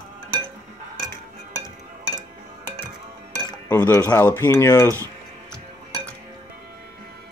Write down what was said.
Over those jalapenos.